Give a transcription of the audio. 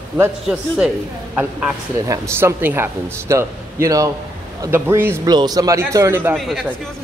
Let's just say an accident happens, something happens. The breeze blows, somebody turn it back for a second. Excuse.